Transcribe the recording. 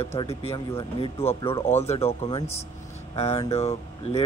5:30 PM you need to upload all the documents, and late.